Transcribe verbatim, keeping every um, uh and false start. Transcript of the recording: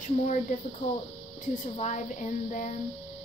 More difficult to survive in them.